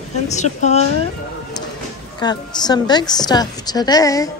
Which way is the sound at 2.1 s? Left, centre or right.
Centre.